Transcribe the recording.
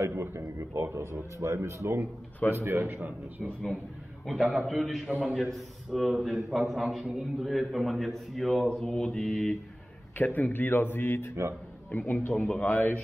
Durchgänge gebraucht, also zwei misslungen, bis der entstanden ist. Misslungen. Und dann natürlich, wenn man jetzt den Panzerhandschuh umdreht, wenn man jetzt hier so die Kettenglieder sieht, ja, im unteren Bereich.